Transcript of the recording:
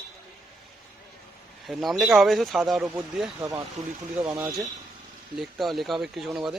নাম লেখা হবে শুধু সাদার ওপর দিয়ে, সব তুলি ফুলি সব আনা আছে, লেখা হবে কিছুক্ষণ বাদে।